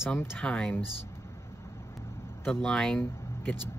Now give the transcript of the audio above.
Sometimes the line gets